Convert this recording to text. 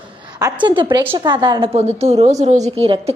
అత్యంత ప్రేక్షకాదరణ పొందుతూ రోజు రోజుకి రక్తి.